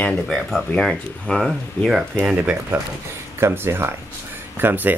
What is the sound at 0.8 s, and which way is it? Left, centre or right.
Speech, centre.